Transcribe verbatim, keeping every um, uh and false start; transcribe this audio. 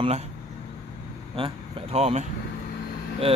ำนะ นะแปะท่อไหม เอ